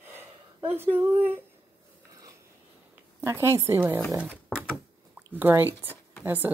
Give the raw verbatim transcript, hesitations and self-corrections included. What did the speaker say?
Let's do it. I can't see way over there. Great. That's a